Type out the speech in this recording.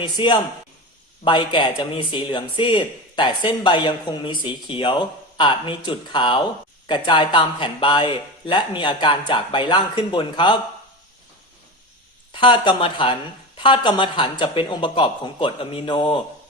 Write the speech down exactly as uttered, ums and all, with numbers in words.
นีเซียม ใบแก่จะมีสีเหลืองซีด แต่เส้นใบยังคงมีสีเขียว อาจมีจุดขาว กระจายตามแผ่นใบ และมีอาการจากใบล่างขึ้นบนครับ ธาตุกำมะถัน ธาตุกำมะถันจะเป็นองค์ประกอบของกรดอะมิโน